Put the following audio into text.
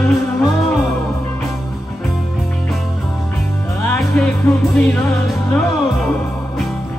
Oh, I can't complete us, no.